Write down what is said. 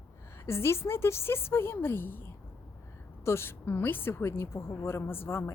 Здійснити всі свої мрії. Тож ми сьогодні поговоримо з вами.